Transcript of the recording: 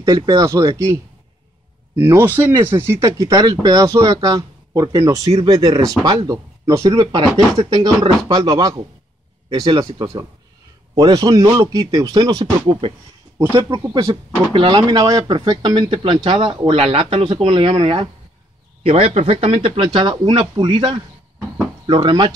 El pedazo de aquí. No se necesita quitar el pedazo de acá porque nos sirve de respaldo. Nos sirve para que este tenga un respaldo abajo. Esa es la situación. Por eso no lo quite, usted no se preocupe. Usted preocúpese porque la lámina vaya perfectamente planchada, o la lata, no sé cómo le llaman allá, que vaya perfectamente planchada, una pulida, lo remache.